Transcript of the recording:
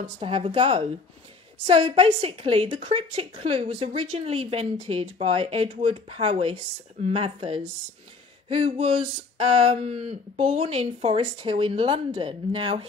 To have a go. So basically, the cryptic clue was originally invented by Edward Powys Mathers, who was born in Forest Hill in London. Now,